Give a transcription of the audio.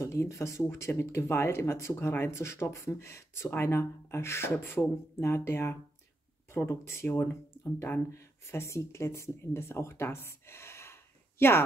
Insulin versucht hier mit Gewalt immer Zucker reinzustopfen zu einer Erschöpfung, na, der Produktion und dann versiegt letzten Endes auch das. Ja,